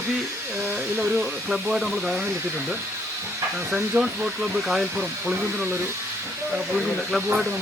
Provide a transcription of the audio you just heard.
ഒരു ക്ലബ്ബുമായിട്ട് നമ്മൾ ധാരണയിലെത്തിയിട്ടുണ്ട്. Saint John's boat club Kayalpuram പുളിങ്കുന്നിലുള്ളൊരു Pulinkunnu ക്ലബ്ബുമായിട്ട്.